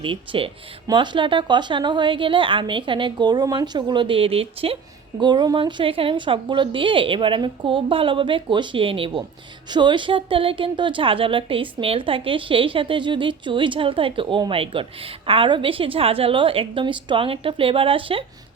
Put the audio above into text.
দিচ্ছে। মশলাটা কষানো হয়ে গেলে আমি এখানে গরু মাংসগুলো দিয়ে দিচ্ছি। গরু মাংস এখানে আমি সবগুলো দিয়ে এবার আমি খুব ভালোভাবে কষিয়ে নেব। সরিষার তেলে কিন্তু ঝাঁঝালো একটা স্মেল থাকে, সেই সাথে যদি চুই ঝাল থাকে, ও মাই গড, আরও বেশি ঝাঁঝালো একদম স্ট্রং একটা ফ্লেভার আসে।